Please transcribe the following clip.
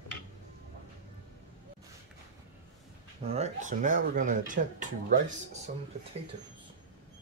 All right, so now we're gonna attempt to rice some potatoes.